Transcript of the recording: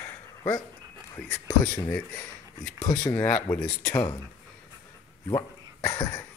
What? He's pushing it. He's pushing it out with his tongue. You want?